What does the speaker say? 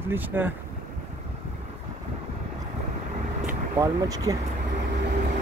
Отличная. Пальмочки.